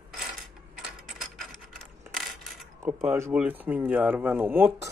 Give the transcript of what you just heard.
Kapásból itt mindjárt Venomot.